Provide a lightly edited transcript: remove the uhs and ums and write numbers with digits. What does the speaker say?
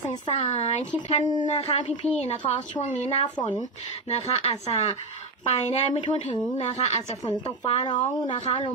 สายๆที่ท่านนะคะพี่ๆนะคะ ช่วงนี้หน้าฝนนะคะ อาจจะไปได้ไม่ทั่วถึงนะคะ อาจจะฝนตกฟ้าร้องนะคะลม